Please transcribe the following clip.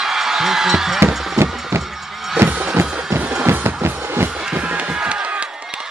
Here's your